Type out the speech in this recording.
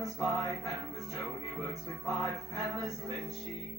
Five hammers, Joni works with five hammers, then she.